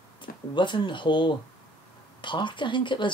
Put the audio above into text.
Wivenhoe Park, I think it was.